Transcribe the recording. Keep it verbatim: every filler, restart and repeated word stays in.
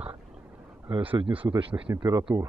Среднесуточных температур.